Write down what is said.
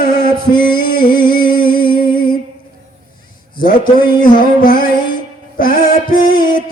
মাফি। যতই হও ভাই পাপি।